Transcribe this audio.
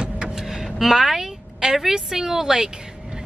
My every single like